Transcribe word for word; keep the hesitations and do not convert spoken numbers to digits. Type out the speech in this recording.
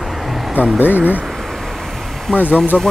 Também, né? Mas vamos aguardar.